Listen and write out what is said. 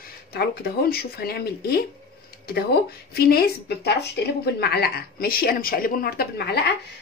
تعالوا كده اهو نشوف هنعمل إيه. كده اهو في ناس ما بتعرفش تقلبه بالمعلقه، ماشي، أنا مش هقلبه النهارده بالمعلقه.